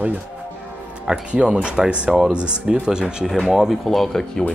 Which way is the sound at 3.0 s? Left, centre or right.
Centre.